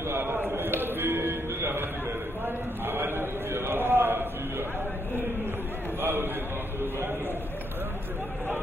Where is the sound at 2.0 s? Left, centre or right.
Right.